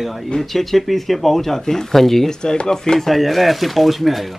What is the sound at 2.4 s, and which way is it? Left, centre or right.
Speech, centre.